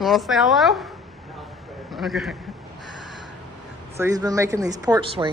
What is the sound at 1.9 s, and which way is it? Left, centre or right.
Speech, centre.